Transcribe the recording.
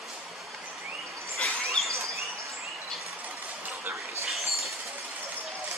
Oh, there he is.